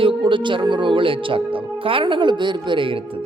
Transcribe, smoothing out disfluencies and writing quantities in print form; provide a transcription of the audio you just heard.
ಕೂಡ ಚರ್ಮ ರೋಗಗಳು ಹೆಚ್ಚಾಗ್ತವೆ. ಕಾರಣಗಳು ಬೇರೆ ಬೇರೆ ಇರ್ತದೆ.